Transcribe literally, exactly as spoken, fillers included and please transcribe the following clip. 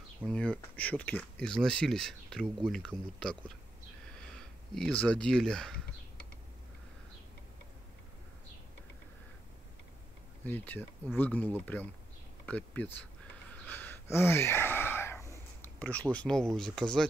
У нее щетки износились треугольником вот так вот. И задели. Видите, выгнуло прям капец. Ай, пришлось новую заказать.